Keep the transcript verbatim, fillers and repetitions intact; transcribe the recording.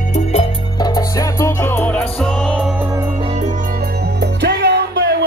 Si a tu corazón llega un